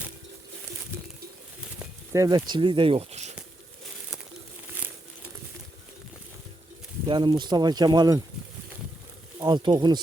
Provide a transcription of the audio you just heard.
Devletçiliği de yoktur. Yani Mustafa Kemal'in altı okunu.